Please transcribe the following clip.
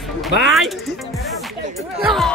ভাই।